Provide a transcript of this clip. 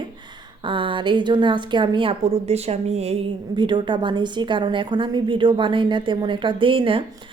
আর এই জন্য আজকে আমি আপুর উদ্দেশ্যে আমি এই ভিডিওটা বানিয়েছি, কারণ এখন আমি ভিডিও বানাই না, তেমন একটা দেই না।